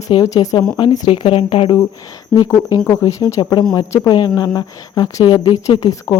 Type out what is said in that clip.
Save చేశాము అని శ్రీకర్ అంటాడు. మీకు ఇంకొక విషయం చెప్పడం మర్చిపోయాను నాన్న, అక్షయ దీక్ష తీసుకో.